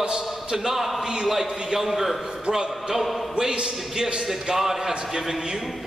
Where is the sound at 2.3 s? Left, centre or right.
Right.